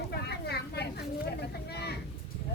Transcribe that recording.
ข้างหลังมันทางนู้นมันข้างหน้า